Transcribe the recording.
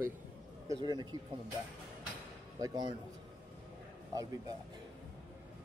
Because we're going to keep coming back. Like Arnold. I'll be back.